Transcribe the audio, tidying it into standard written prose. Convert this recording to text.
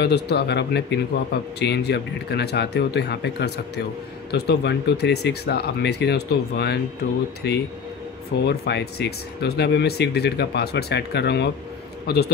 दोस्तों अगर अपने पिन को आप चेंज या अपडेट करना चाहते हो तो यहाँ पे कर सकते हो। दोस्तों 1236 था, अब मैं इसकी दोस्तों 123456। दोस्तों यहाँ पे मैं 6 डिजिट का पासवर्ड सेट कर रहा हूँ अब। और दोस्तों।